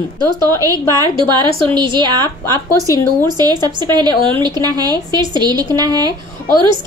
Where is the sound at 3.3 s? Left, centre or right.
Centre.